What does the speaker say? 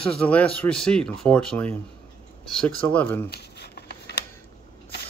This is the last receipt, unfortunately. 6/11.